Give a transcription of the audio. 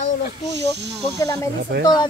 Los tuyos, porque la Melissa todavía.